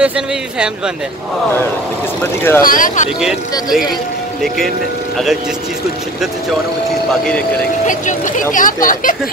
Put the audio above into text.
भी फैम्स बंद है। किस्मत ही खराब है। लेकिन अगर जिस चीज़ को शिद्दत से चाहो ना वो चीज़ पाके नहीं करेंगे। क्या बोलते हैं?